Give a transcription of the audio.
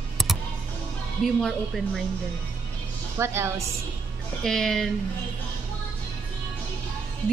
Be more open-minded. What else? And